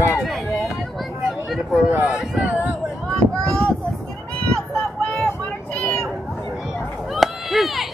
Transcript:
Jennifer Robbins. Come on, girls, let's get it out somewhere. 1 or 2.